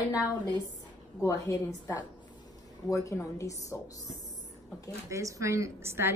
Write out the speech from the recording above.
Right now, let's go ahead and start working on this sauce. Okay, best friend started.